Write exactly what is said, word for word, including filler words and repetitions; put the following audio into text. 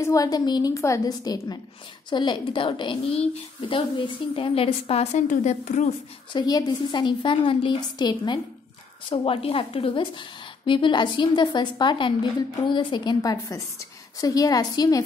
Is what the meaning for this statement. So let, without any without wasting time, let us pass on to the proof. So here this is an if and only if statement. So what you have to do is, we will assume the first part and we will prove the second part first. So here assume f.